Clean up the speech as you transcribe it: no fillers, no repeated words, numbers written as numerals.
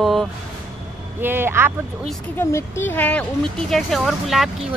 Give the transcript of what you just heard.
तो ये आप इसकी जो मिट्टी है वो मिट्टी जैसे और गुलाब की।